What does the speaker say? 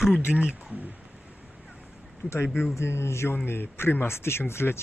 Prudniku. Tutaj był więziony prymas tysiąclecia.